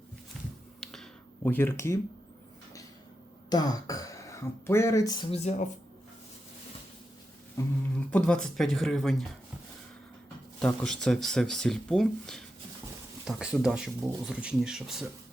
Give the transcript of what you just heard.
Огірки. Так, перець взяв по 25 гривень. Також це все в Сільпо. Так, сюди, щоб було зручніше все.